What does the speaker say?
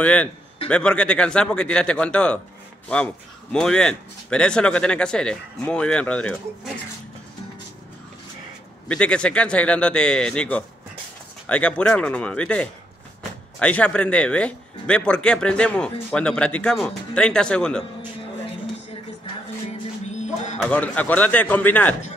Muy bien. ¿Ves por qué te cansás? Porque tiraste con todo. Vamos. Muy bien. Pero eso es lo que tenés que hacer, ¿eh? Muy bien, Rodrigo. ¿Viste que se cansa el grandote, Nico? Hay que apurarlo nomás, ¿viste? Ahí ya aprendés, ¿ves? ¿Ves por qué aprendemos cuando practicamos? 30 segundos. Acordate de combinar.